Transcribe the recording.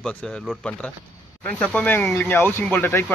பாக்ஸை லோட் பண்ணுறேன். ஃப்ரெண்ட்ஸ், எப்போவுமே உங்களுக்கு ஹவுசிங் போல்ட்டை டைட்.